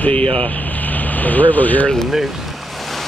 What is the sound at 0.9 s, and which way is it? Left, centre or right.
Speech, left.